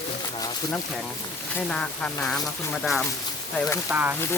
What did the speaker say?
ครับคุณน้ำแข็งให้นาทานน้ำนะคุณมาดามใส่แว่นตาให้ด้วย